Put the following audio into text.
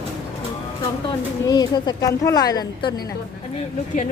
สองต้น นี่ทศกัณฐ์เท่าไหร่ล่ะต้นนี้นะ อันนี้ลูกเขียน